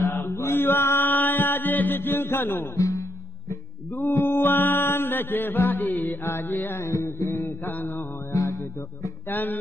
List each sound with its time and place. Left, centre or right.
0.0 s mantra: left
0.5 s mantra: left
2.8 s music: left
4.1 s mantra: left
6.2 s mantra: left
7.6 s mantra: left
8.3 s music: left
9.3 s mantra: left